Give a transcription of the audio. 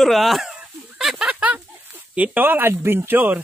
Ah. Ito ang adventure.